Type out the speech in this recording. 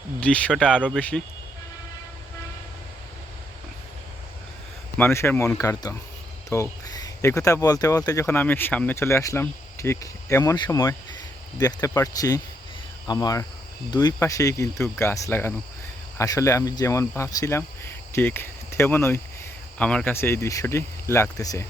দৃশ্যটা আরও বেশি মানুষের মন কাড়ত। তো একথা বলতে বলতে যখন আমি সামনে চলে আসলাম, ঠিক এমন সময় দেখতে পাচ্ছি আমার দুই পাশেই কিন্তু গাছ লাগানো। আসলে আমি যেমন ভাবছিলাম ঠিক তেমনই আমার কাছে এই দৃশ্যটি লাগতেছে।